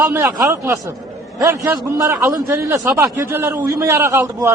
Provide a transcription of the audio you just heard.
Almaya kalkmasın. Herkes bunları alın teriyle sabah geceleri uyumayarak aldı bu.